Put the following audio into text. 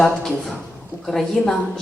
Україна.